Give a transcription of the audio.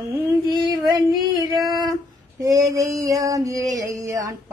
ஜீவன் நீராம் பேதையாம் ஏழையான்.